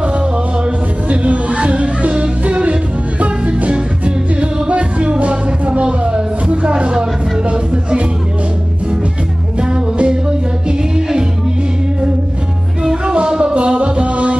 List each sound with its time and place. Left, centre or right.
1.0 s music: right
9.6 s music: right
12.8 s music: right